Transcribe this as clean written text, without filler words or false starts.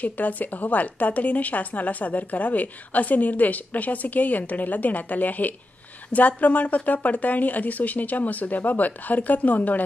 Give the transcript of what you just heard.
क्षेत्राचे अहवाल तातडीनं शासनाला सादर करावे, असे निर्देश प्रशासकीय यंत्रणेला देण्यात आले आहे. जात प्रमाणपत्र पडताळणी अधिसूचनेच्या मसुद्याबाबत हरकत नोंदवण्यास.